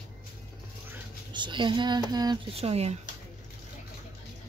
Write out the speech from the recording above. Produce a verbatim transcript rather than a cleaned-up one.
Så jeg her, her, så så jeg.